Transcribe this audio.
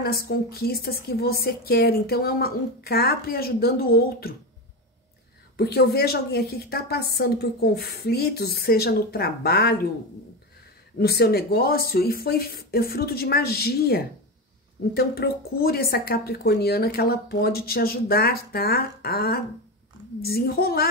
Nas conquistas que você quer. Então, é um Capri ajudando o outro. Porque eu vejo alguém aqui que está passando por conflitos, seja no trabalho, no seu negócio, e foi fruto de magia. Então, procure essa capricorniana que ela pode te ajudar, tá? A desenrolar.